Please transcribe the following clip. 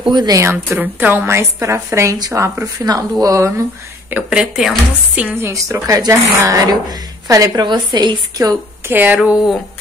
Por dentro. Então, mais pra frente, lá pro final do ano, eu pretendo sim, gente, trocar de armário. Falei pra vocês que eu quero.